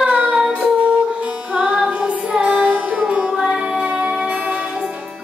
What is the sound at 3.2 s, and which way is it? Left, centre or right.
Music, centre.